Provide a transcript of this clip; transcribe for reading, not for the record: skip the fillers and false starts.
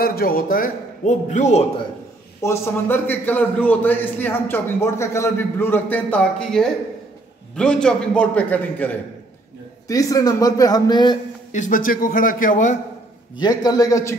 जो होता है वो ब्लू होता है और समंदर के कलर ब्लू होता है, इसलिए हम चॉपिंग बोर्ड का कलर भी ब्लू रखते हैं ताकि ये blue chopping board पे कटिंग करे। तीसरे नंबर पे हमने इस बच्चे को खड़ा किया हुआ है, ये कर लेगा।